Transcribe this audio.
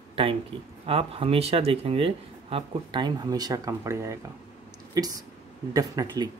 Time की। आप हमेशा देखेंगे आपको टाइम हमेशा कम पड़ जाएगा, it's definitely.